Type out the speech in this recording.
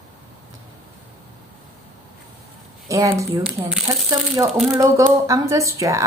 And you can custom your own logo on the strap.